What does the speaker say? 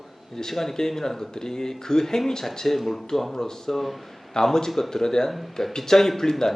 이제 시간이 게임이라는 것들이 그 행위 자체에 몰두함으로써 나머지 것들에 대한, 그러니까 빗장이 풀린다는.